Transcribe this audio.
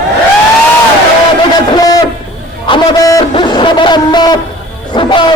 আমরা দেখেছি আমাদের বিশ্ববরেণ্য।